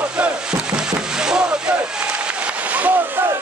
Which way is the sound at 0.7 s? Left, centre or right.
Centre.